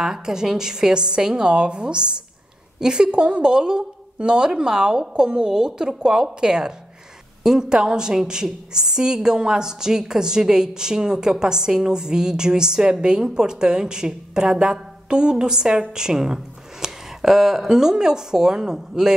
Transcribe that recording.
Que a gente fez sem ovos e ficou um bolo normal como outro qualquer. Então, gente, sigam as dicas direitinho que eu passei no vídeo, isso é bem importante para dar tudo certinho. No meu forno